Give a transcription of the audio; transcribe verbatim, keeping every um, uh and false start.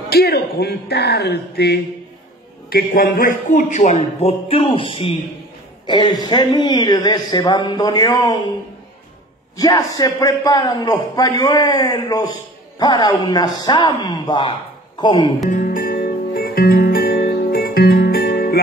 Quiero contarte que cuando escucho al Potruzzi el gemir de ese bandoneón, ya se preparan los pañuelos para una samba con...